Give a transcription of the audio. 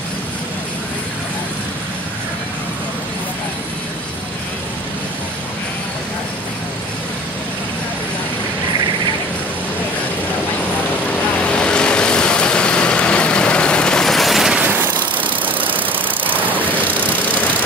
(no speech)